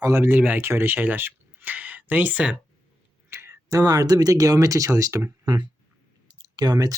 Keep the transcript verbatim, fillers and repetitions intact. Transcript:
Olabilir belki öyle şeyler. Neyse. Ne vardı? Bir de geometri çalıştım. Hı. Geometri.